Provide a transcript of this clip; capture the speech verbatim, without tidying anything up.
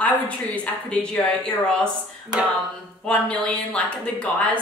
I would choose Acqua di Gio, Eros, Yeah. um, One Million, like the guys.